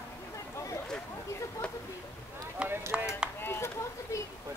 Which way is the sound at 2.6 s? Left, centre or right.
Centre.